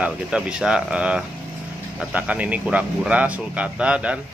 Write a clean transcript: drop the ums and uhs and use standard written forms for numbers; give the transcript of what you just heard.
Kita bisa katakan ini kura-kura, sulcata, dan